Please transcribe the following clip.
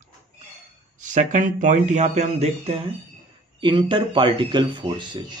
Second point यहाँ पे हम देखते हैं inter particle forces.